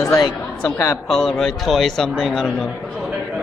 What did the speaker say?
It's like some kind of Polaroid toy something, I don't know.